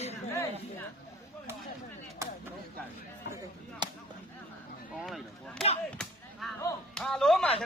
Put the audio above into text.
ကောင်းလိုက်တော့ကွာ။ ဟာလုံးမှာ။